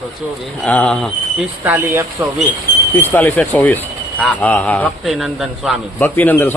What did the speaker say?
24. હા હા 45120. 45120. હા. હા. ભક્તિનંદન સ્વામી. ભક્તિનંદન.